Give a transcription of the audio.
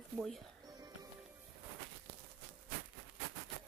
В бой.